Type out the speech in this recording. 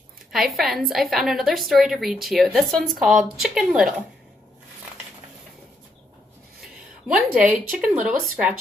Hi friends, I found another story to read to you. This one's called Chicken Little. One day, Chicken Little was scratching.